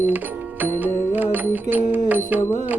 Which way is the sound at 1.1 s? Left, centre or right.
Right.